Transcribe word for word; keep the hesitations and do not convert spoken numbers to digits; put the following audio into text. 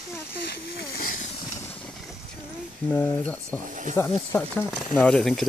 Yeah, I think it is. Actually. No, that's not. Is that an instructor? No, I don't think it